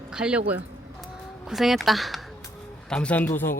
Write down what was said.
가려고요. 고생했다. 남산도서관.